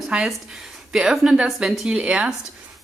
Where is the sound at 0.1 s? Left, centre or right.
Centre.